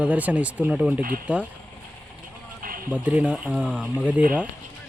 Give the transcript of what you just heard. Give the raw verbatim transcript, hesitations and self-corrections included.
ప్రదర్శన ఇస్తున్నటువంటి గిత్త బద్రీనా మగధీర.